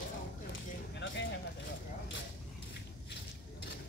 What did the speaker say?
Nó cái.